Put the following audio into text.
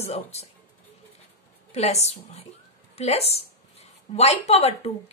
Outside, plus y plus y power 2.